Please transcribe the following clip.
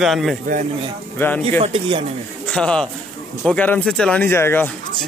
Van में, van के फट गई आने में। हाँ, वो कह रहा हमसे चला नहीं जाएगा।